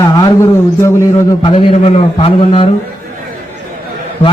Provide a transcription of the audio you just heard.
6 ఉద్యోగులు ఈరోజు పదవీ విరమణలో పాల్గొన్నారు.